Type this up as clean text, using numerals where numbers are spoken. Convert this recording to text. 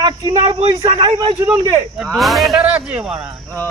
চিনার পয়সা খাই পাই সুদনকে। ডোনেটার আছে মারা।